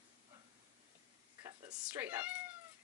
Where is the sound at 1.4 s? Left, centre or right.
Centre.